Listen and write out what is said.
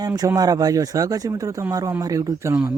કેમ છો મારા ભાઈઓ? સ્વાગત છે મિત્રો તમારું અમારી યુટ્યુબ ચેનલમાં.